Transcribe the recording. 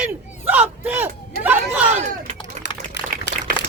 Zaptı yapın.